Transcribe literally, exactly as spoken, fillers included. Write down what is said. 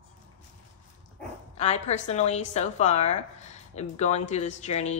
I personally, so far, am going through this journey.